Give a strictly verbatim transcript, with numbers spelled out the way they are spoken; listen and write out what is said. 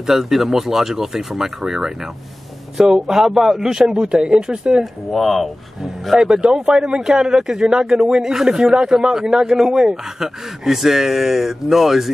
That'd be the most logical thing for my career right now. So how about Lucian Bute? Interested? Wow. Hey, but don't fight him in Canada because you're not going to win. Even if you knock him out, you're not going to win. Dice, no, es.